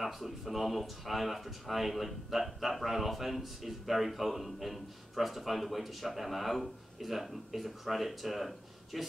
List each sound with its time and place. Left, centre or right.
0.0 s speech: centre